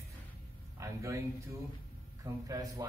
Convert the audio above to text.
I'm going to compress one.